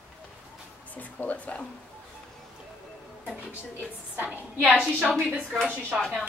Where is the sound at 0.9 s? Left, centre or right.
Left.